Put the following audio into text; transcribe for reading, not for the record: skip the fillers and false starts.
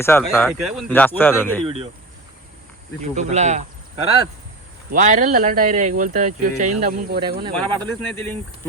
चालता जास्त झालं. व्हिडिओ. युट्यूबला. खरंच. व्हायरल झाला डायरेक्ट, बोलतो चैन दाबून पोऱ्या कोण. मला पाठवलीच नाही ती लिंक.